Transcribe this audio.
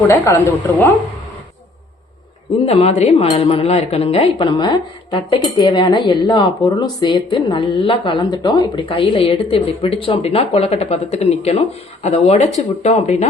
கூட கலந்து விட்டுருவோம். இந்த மாதிரி மணல் மணலாக இருக்கணுங்க. இப்போ நம்ம தட்டைக்கு தேவையான எல்லா பொருளும் சேர்த்து நல்லா கலந்துட்டோம். இப்படி கையில் எடுத்து இப்படி பிடிச்சோம் அப்படின்னா கொழுக்கட்டை பதத்துக்கு நிற்கணும். அதை உடச்சி விட்டோம் அப்படின்னா